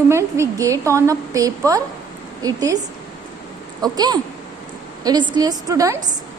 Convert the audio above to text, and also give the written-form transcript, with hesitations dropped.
We get on a paper, it is okay. It is clear, students?